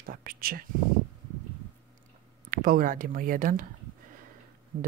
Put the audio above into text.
Štapiće. Pa uradimo 1,